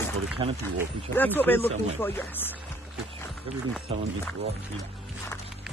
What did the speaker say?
For the canopy walk, which I That's what we're looking for, yes. Which everything's telling me is right here.